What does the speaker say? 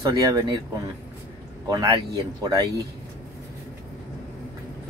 Solía venir con alguien por ahí.